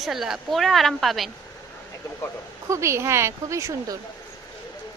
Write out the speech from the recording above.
মাশাআল্লাহ, পরে আরাম পাবেন। একদম কটন। খুবই, হ্যাঁ, খুবই সুন্দর।